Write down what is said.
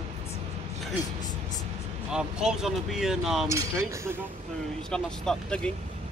Paul's gonna be in drains digger, so he's gonna start digging.